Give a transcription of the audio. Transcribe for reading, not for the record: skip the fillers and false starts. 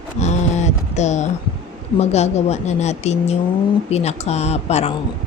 At magagawa na natin yung pinaka parang